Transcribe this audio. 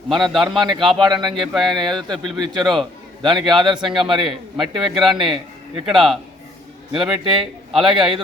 మన ధర్మాన్ని కాపాడండి అని చెప్పి ఆయన ఏదైతే పిలుపునిచ్చారో దానికి ఆదర్శంగా మరి మట్టి విగ్రహాన్ని ఇక్కడ నిలబెట్టి అలాగే 5